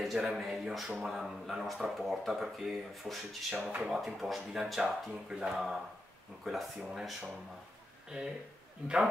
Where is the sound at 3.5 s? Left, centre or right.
Centre.